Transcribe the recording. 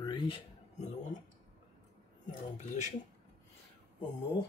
Three, another one in the wrong position. One more.